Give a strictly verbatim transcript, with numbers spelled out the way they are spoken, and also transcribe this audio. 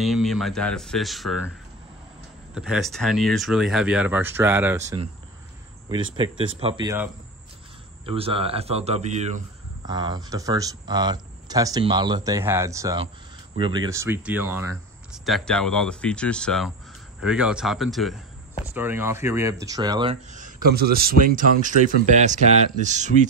Me and my dad have fished for the past ten years, really heavy out of our Stratos, and we just picked this puppy up. It was uh, F L W, uh, the first uh, testing model that they had, so we were able to get a sweet deal on her. It's decked out with all the features, so here we go, let's hop into it. So starting off here, we have the trailer. Comes with a swing tongue straight from Bass Cat, this sweet